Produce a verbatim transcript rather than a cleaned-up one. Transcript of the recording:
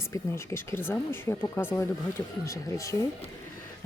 Спіднички шкірзаму, що я показувала, до багатьох інших речей.